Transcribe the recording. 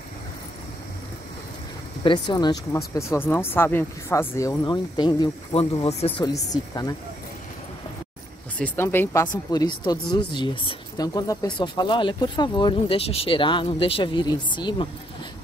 Impressionante como as pessoas não sabem o que fazer ou não entendem quando você solicita, né? Vocês também passam por isso todos os dias. Então, quando a pessoa fala, olha, por favor, não deixa cheirar, não deixa vir em cima.